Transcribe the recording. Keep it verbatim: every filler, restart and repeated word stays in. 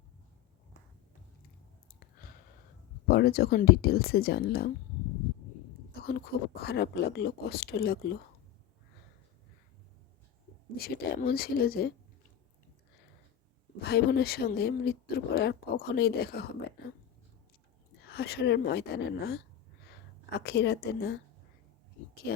পরে যখন ডিটেলসে জানলাম তখন খুব খারাপ লাগলো, কষ্ট লাগলো। বিষয়টা এমন ছিল যে ভাই বোনের সঙ্গে মৃত্যুর পরে আর কখনোই দেখা হবে না, হাসরের ময়দানে না, আখিরাতে না, কি।